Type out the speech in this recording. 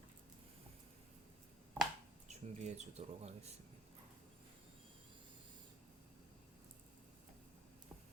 준비해 주도록 하겠습니다.